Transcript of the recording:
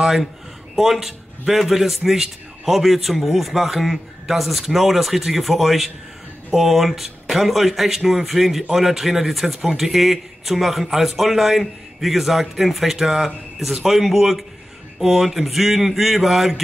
Rein. Und wer will es nicht Hobby zum Beruf machen, das ist genau das Richtige für euch. Und kann euch echt nur empfehlen, die onlinetrainerlizenz.de zu machen, alles online. Wie gesagt, in Vechta ist es Oldenburg und im Süden überall